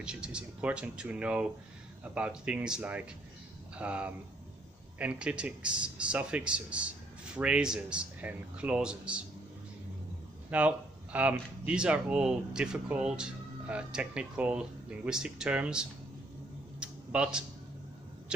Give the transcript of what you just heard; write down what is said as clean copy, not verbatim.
It is important to know about things like enclitics, suffixes, phrases, and clauses. Now, these are all difficult, technical, linguistic terms, but